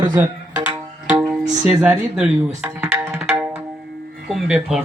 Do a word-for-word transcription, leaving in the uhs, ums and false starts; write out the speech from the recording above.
कर्जत शेजारी दळवी वस्ती, कुंभेफळ.